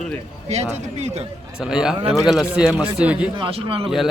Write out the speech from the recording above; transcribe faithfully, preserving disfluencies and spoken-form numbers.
चला या. हे बघा, लस्सी आहे मस्तपैकी याला.